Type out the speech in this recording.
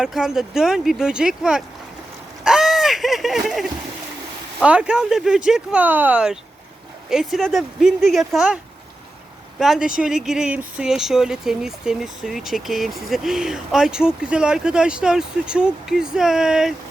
Arkanda dön, bir böcek var. Arkanda böcek var. Esra da bindi yatağa. Ben de şöyle gireyim suya, şöyle temiz temiz suyu çekeyim size. Ay çok güzel arkadaşlar, su çok güzel.